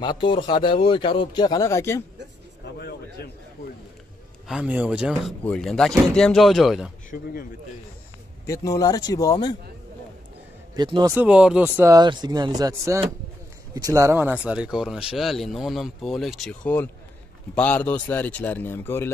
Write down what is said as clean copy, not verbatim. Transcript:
Motor, ходовой, коробка qanaqa, aka? Hamma yog'i jim qilib qo'yilgan. Hamma yog'i jim qilib qo'yilgan. Dokumenti ham joy-joyida. Shu bugun bitta. Пятно lari-chi bormi? Пятно si bor, do'stlar, signalizatsiya. Ichlari mana sizlarga ko'rinishi, linoleum, полик, чехол bar, do'stlar, ichlarini ham ko'ringlar.